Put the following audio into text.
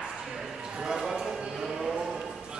Bravo.